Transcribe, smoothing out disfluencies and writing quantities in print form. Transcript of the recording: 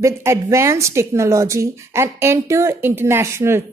with advanced technology and enter international